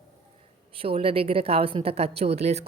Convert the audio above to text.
Shoulder దగ్గర కావాల్సినంత ఖర్చు వదిలేసుకుని.